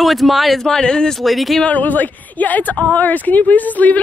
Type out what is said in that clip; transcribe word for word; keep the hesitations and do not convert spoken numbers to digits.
Oh, it's mine, it's mine. And then this lady came out and was like, yeah, it's ours. Can you please just leave it?